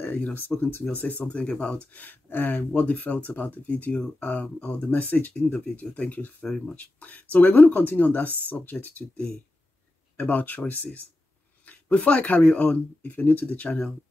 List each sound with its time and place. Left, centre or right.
0.0 s speech: left
0.9 s speech: left
10.1 s speech: left